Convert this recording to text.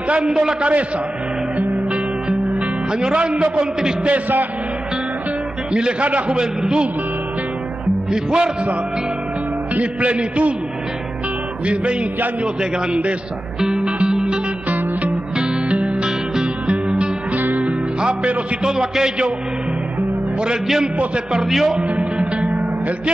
Levantando la cabeza, añorando con tristeza mi lejana juventud, mi fuerza, mi plenitud, mis 20 años de grandeza. Ah, pero si todo aquello por el tiempo se perdió, el tiempo.